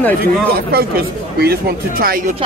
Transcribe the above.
You got to focus, but you just want to try your.